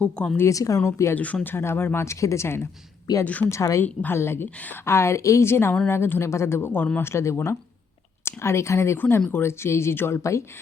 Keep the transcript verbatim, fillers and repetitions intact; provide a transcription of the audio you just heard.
খুব কম দিয়েছি, কারণ ও পেঁয়াজ রসুন ছাড়া আবার মাছ খেতে চায় না, পেঁয়াজ রসুন ছাড়াই ভাল লাগে। আর এই যে নামানোর আগে ধনে পাতা দেবো, গরম মশলা দেবো না। আর এখানে দেখুন আমি করেছি এই যে জলপাই।